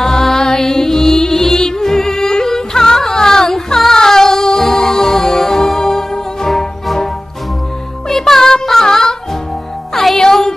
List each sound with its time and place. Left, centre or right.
0.0 s music: centre
8.1 s music: centre